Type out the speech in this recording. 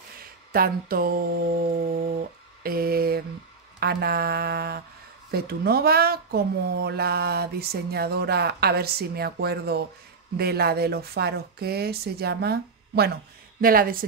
Tanto Ana Petunova como la diseñadora, a ver si me acuerdo de la de los faros que se llama, bueno, de la diseñadora.